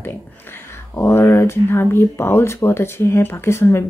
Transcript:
और जनाब ये बाउल्स बहुत अच्छे हैं, पाकिस्तान में।